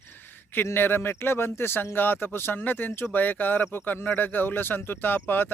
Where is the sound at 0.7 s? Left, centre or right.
Left.